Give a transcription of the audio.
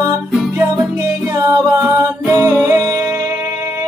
ပြန်မငေးညာပါနဲ့။